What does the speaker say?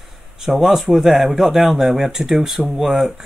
So whilst we were there, we got down there, we had to do some work.